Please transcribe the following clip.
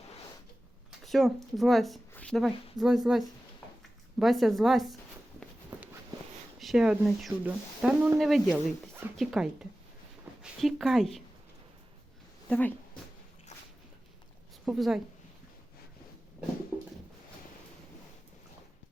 Все, злазь. Давай, злазь, злазь. Бася, злазь. Ще одне чудо. Та ну не виділуйтеся, тікайте. Тікай. Давай. Сповзай.